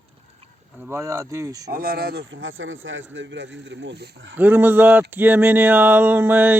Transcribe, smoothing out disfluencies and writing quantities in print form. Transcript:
Yani bayağı değişiyor. Allah razı olsun, Hasan'ın sayesinde biraz indirim oldu. Kırmızı at yemini almış.